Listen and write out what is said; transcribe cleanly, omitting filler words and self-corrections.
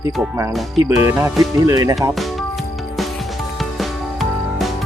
พี่กบมานะที่เบอร์หน้าคลิปนี้เลยนะครับ